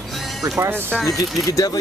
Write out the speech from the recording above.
Requests? You could definitely.